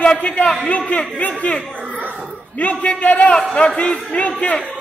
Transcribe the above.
Got to kick out. Mule kick, mule kick. Mule kick that up, Marquise. Mule kick.